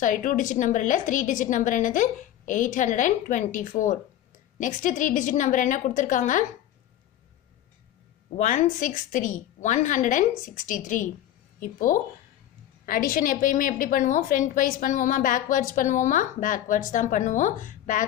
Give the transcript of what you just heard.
Sorry, 2 digit number இல்லை, 3 digit number என்னது? 824. Next 3 digit number என்ன கொடுத்துருக்காங்க? 163, 163. இப்போது அடிஷன் எப்பயுமே எப்படி பண்ணுவோம்? ஃப்ரண்ட் வைஸ் பண்ணுவோமா, பேக்வேர்ட்ஸ் பண்ணுவோமா? பேக்வேர்ட்ஸ் தான் பண்ணுவோம்.